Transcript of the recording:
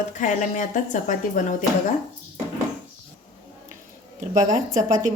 खायला मी आता चपाती बनवते बघा. तर बघा चपाती.